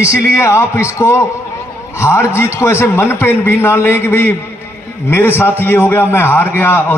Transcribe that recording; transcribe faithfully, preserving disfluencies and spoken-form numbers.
इसीलिए आप इसको हार जीत को ऐसे मन पे भी ना लें कि भाई मेरे साथ ये हो गया, मैं हार गया और।